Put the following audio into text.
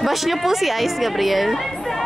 Bash niyo po si Ice Gabriel.